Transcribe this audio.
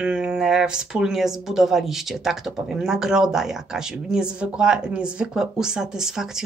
wspólnie zbudowaliście, tak to powiem, nagroda jakaś, niezwykłe usatysfakcjonowanie.